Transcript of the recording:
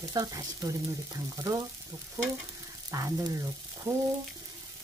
그래서 다시 노릇노릇한 거로 넣고 마늘 넣고.